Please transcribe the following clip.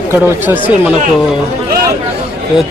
ఇక్కడ వచ్చేసి మనకు.